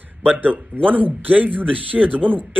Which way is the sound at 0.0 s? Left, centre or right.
Right.